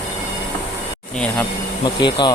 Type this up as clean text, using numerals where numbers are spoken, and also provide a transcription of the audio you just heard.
นี่นะครับ เมื่อกี้ก็